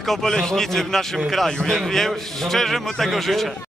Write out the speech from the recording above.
Obleśnicy w naszym kraju. Ja szczerze mu tego życzę.